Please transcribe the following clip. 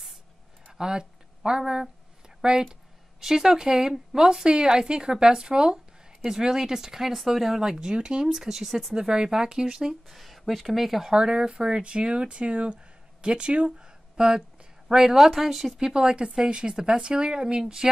Armor, right? She's okay. Mostly, I think her best role is really just to kind of slow down like Jew teams, because she sits in the very back usually, which can make it harder for a Jew to get you. But, right, a lot of times people like to say she's the best healer. I mean, she